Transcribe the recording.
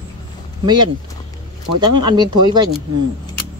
មានមួយទៅអត់មានត្រួយវិញ។